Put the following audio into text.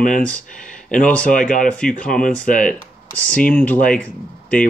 And also I got a few comments that seemed like they